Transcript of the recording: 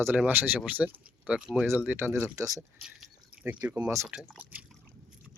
জালের মাছ এসে পড়ছে, তো এখন মহিয়া জাল দিয়ে টান দিয়ে ধরতে আছে, দেখ কিরকম মাছ ওঠে।